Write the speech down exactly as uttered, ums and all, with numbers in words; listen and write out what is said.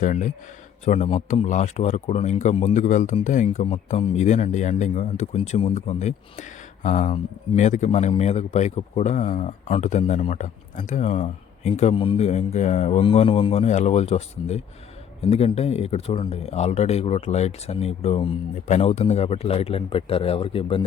అండి. చూడండి, మొత్తం లాస్ట్ వరకు కూడా ఇంకా ముందుకు వెళ్తుంటే ఇంకా మొత్తం ఇదేనండి ఎండింగ్. అంతే కొంచెం ముందుకు ఉంది. మీదకి మన మీదకి పైకప్పు కూడా అంటుతుంది అనమాట. అంటే ఇంకా ముందు ఇంకా ఒంగోని ఒంగోని వెళ్ళవలసి వస్తుంది. ఎందుకంటే ఇక్కడ చూడండి, ఆల్రెడీ ఇక్కడ లైట్స్ అన్ని ఇప్పుడు పని అవుతుంది కాబట్టి లైట్లు అన్ని పెట్టారు, ఎవరికి ఇబ్బంది.